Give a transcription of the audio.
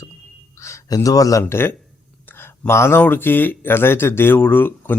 ఎందువల్లంటే మానవుడికి ఎలా అయితే దేవుడు కొన్ని